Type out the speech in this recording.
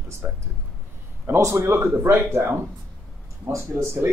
Perspective. And also when you look at the breakdown, musculoskeletal.